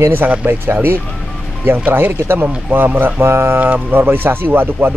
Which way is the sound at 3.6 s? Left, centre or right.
Right.